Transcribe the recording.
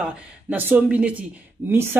Nasombi neti.